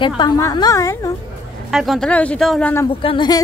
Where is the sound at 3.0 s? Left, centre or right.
Left.